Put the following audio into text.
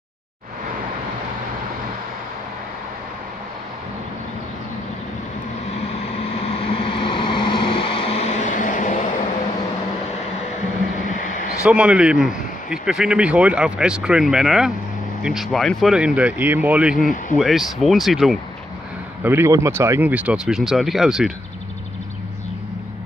So, meine Lieben, ich befinde mich heute auf Askren Manor in Schweinfurt in der ehemaligen US-Wohnsiedlung. Da will ich euch mal zeigen, wie es dort zwischenzeitlich aussieht.